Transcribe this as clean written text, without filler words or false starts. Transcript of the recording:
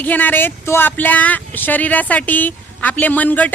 घेणार आहे. तो आपल्या शरीरासाठी, आपले मनगट.